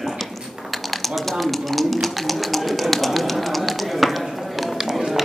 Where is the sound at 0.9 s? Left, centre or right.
Centre.